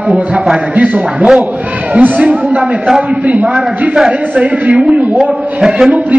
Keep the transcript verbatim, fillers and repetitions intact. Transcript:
Os rapazes aqui são mais novos. Ensino fundamental e primário, a diferença entre um e o outro é porque no primário